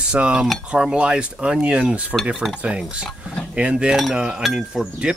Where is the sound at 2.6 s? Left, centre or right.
Centre.